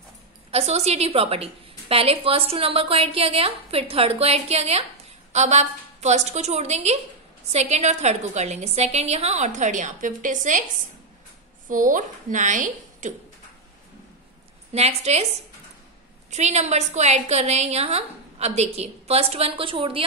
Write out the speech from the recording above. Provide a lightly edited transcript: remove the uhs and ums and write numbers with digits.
Associative property, पहले first to number को add किया गया, फिर थर्ड को ऐड किया गया। अब आप फर्स्ट को छोड़ देंगे, सेकंड और थर्ड को कर लेंगे, सेकंड यहाँ और थर्ड यहाँ, 56 4 9 2। Next is 3 numbers को ऐड कर रहे हैं यहाँ। अब देखिए फर्स्ट वन को छोड़ दिया।